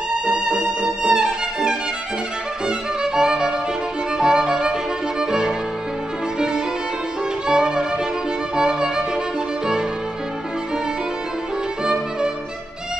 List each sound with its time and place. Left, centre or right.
0.3 s music: centre
2.6 s violin: centre
4.2 s music: centre
5.2 s violin: centre
7.4 s music: centre
8.5 s violin: centre
11.8 s music: centre